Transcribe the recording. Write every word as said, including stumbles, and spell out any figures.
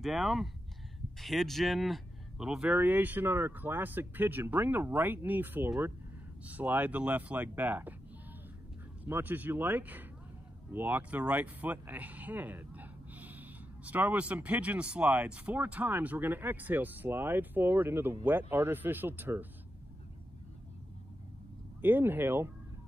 Down, pigeon, little variation on our classic pigeon. Bring the right knee forward, slide the left leg back. As much as you like, walk the right foot ahead. Start with some pigeon slides. Four times we're gonna exhale, slide forward into the wet artificial turf. Inhale,